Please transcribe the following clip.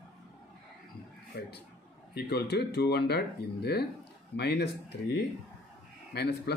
Right, equal to 200 into minus 3 minus plus.